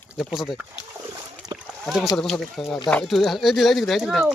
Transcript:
দে পোছা দে, আতে পোছা দে, পোছা দে। হ্যাঁ, দা একটু এইদিকে, এইদিকে দে, এইদিকে দে।